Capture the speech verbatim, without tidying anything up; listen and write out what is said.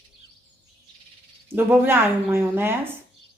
Добавляю майонез.